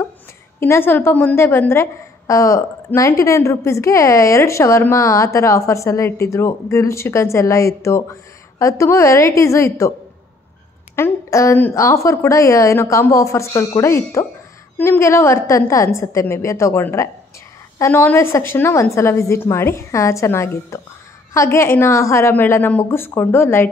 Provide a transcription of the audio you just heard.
ಇನ್ನು ಸ್ವಲ್ಪ ಮುಂದೆ ಬಂದರೆ 99 ರುಪೀಸ್ಗೆ 2 ಶವರ್ಮ ಆ ಥರ ಆಫರ್ಸ್ ಎಲ್ಲ ಇಟ್ಟಿದ್ದರು. ಗ್ರಿಲ್ ಚಿಕನ್ಸ್ ಎಲ್ಲ ಇತ್ತು, ತುಂಬ ವೆರೈಟೀಸು ಇತ್ತು. ಆ್ಯಂಡ್ ಆಫರ್ ಕೂಡ ಏನೋ ಕಾಂಬೋ ಆಫರ್ಸ್ಗಳು ಕೂಡ ಇತ್ತು. ನಿಮಗೆಲ್ಲ ವರ್ತ್ ಅಂತ ಅನಿಸುತ್ತೆ ಮೇ ಬಿ ಅದು ತೊಗೊಂಡ್ರೆ. ನಾನ್ ವೆಜ್ ಸೆಕ್ಷನ್ನ ಒಂದು ಸಲ ವಿಸಿಟ್ ಮಾಡಿ, ಚೆನ್ನಾಗಿತ್ತು. ಹಾಗೆ ಇನ್ನು ಆಹಾರ ಮೇಳನ ಮುಗಿಸ್ಕೊಂಡು ಲೈಟ್.